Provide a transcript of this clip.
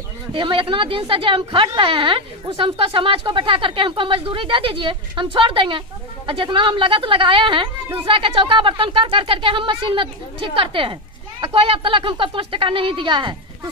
तो हम इतना दिन से जो हम खट रहे हैं, उस हमको समाज को बैठा करके हमको मजदूरी दे दीजिए, हम छोड़ देंगे। और जितना हम लगत लगाए हैं, दूसरा के चौका बर्तन कर कर करके हम मशीन में ठीक करते हैं, और कोई अब तक हमको 5 टका नहीं दिया है। तो।